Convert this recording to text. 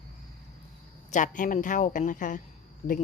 จัดให้มันเท่ากันนะคะ ดึง